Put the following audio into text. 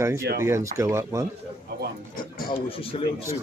Change, but the ends go up one. Oh, it's just a little too.